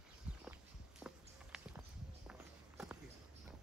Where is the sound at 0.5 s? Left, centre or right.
Centre.